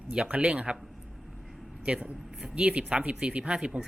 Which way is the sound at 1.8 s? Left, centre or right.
Right.